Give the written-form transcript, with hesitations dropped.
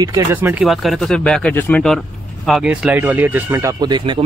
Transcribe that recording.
Seat के adjustment की बात करें तो सिर्फ बैक एडजस्टमेंट और आगे स्लाइड वाली एडजस्टमेंट आपको देखने को।